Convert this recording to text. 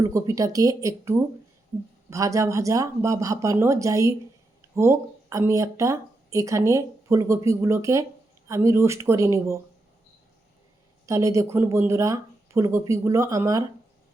ফুলকপিটাকে একটু ভাজা ভাজা বা ভাপানো যাই হোক, আমি একটা এখানে ফুলকপিগুলোকে আমি রোস্ট করে নিব। তাহলে দেখুন বন্ধুরা, ফুলকপিগুলো আমার।